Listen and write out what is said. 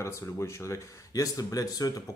любой человек. Если, блядь, все это.